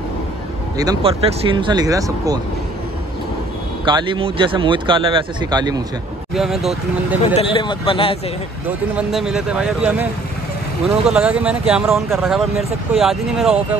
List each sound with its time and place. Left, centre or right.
0.7 s speech: centre
3.8 s speech: centre
6.3 s speech: centre
7.3 s speech: centre
8.6 s speech: centre